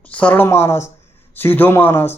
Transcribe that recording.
સરળ માણસ, સીધો માણસ.